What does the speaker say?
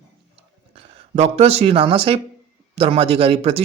Doctor Shri Nanasaheb Dharmadhikari.